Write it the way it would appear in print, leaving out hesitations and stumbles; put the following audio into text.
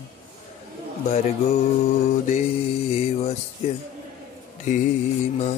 भर्गो देवस्य धीमहि।